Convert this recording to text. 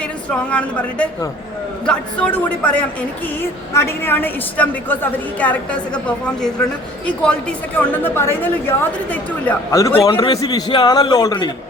Strong ആണെന്ന് പറഞ്ഞിട്ട് ഗട്ട്സോട് കൂടി പറയാം, എനിക്ക് ഈ നടീനെയാണ് ഇഷ്ടം, because അവർ ഈ ക്യാരക്ടേഴ്സ് ഒക്കെ പെർഫോം ചെയ്തിട്ടുണ്ട്, ഈ ക്വാളിറ്റീസ് ഒക്കെ ഉണ്ടെന്ന് പറയുന്നതിൽ യാതൊരു തെറ്റുമില്ല. അതൊരു കോൺട്രവേഴ്സി വിഷയമാണല്ലോ ഓൾറെഡി.